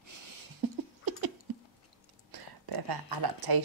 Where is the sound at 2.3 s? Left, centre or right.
Right.